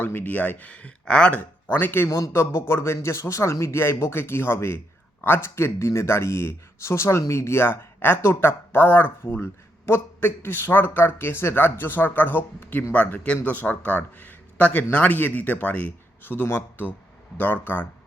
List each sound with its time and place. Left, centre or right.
0.0 s speech: left
2.0 s a man's voice: left
2.3 s speech: left